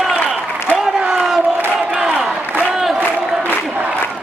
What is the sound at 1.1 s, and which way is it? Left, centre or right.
Crowd, centre.